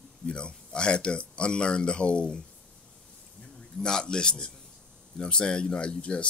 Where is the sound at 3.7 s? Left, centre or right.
Centre.